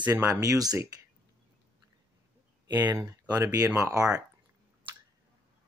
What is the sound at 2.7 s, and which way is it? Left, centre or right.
Speech, right.